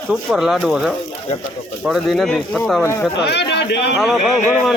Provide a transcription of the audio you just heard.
Super લાડવો છે, પડદી નથી. 57, 46 આવા ભાવ ગણવાના.